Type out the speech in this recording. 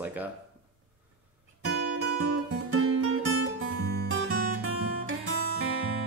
Like a.